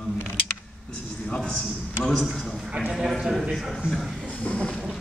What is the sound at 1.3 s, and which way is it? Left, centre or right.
Speech, centre.